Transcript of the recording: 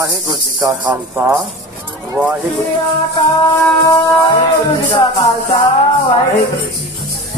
वाहिगुरू जी का खालसा, वाहिगुरू जी का खालसा, वाहिगुरू।